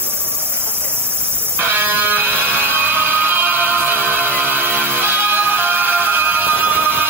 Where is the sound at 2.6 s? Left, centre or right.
Right.